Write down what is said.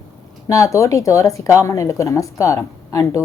నా తోటి చోర శిఖామణులకు నమస్కారం అంటూ.